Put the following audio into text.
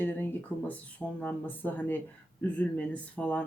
Şeylerin yıkılması, sonlanması, hani üzülmeniz falan.